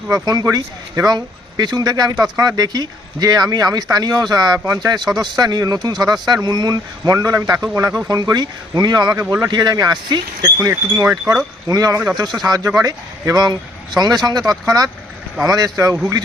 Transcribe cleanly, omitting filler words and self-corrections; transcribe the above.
Phone করি এবং পেছন থেকে আমি তৎক্ষণাৎ দেখি যে আমি আমি স্থানীয় পঞ্চায়েত সদস্যা, নতুন সদস্যা মুনমুন মণ্ডল, আমি ওনাকেও ফোন করি। উনিও আমাকে বললো, ঠিক আছে, আমি আসছি এক্ষুনি, একটু তুমি ওয়েট করো। উনিও আমাকে যথেষ্ট সাহায্য করে এবং সঙ্গে সঙ্গে তৎক্ষণাৎ আমাদের হুগলি।